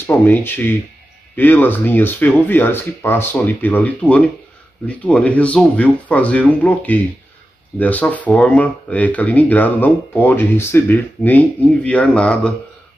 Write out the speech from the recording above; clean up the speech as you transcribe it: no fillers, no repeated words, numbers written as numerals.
Principalmente pelas linhas ferroviárias que passam ali pela Lituânia. Lituânia resolveu fazer um bloqueio. Dessa forma, Kaliningrado não pode receber nem enviar nada.